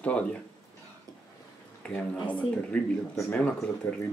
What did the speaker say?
Custodia, che è una roba terribile, per me è una cosa terribile.